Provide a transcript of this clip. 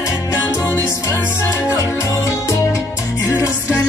No disfraza el dolor. El rostro.